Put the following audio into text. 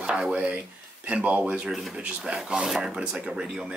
Highway, Pinball Wizard, and the Bitch is Back on there, but it's like a Radio